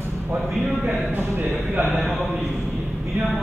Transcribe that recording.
और मिनिमम क्या कौन सा देगा? फिलहाल लेमा को हमने यूज किया, मिनिमम।